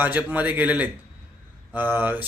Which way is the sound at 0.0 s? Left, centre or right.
Right.